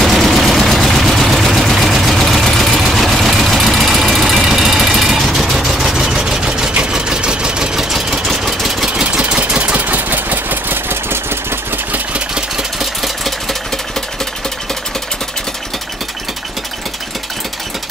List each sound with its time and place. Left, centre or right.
0.0 s vehicle: centre
8.3 s vehicle: centre
9.3 s engine: right
12.7 s engine: centre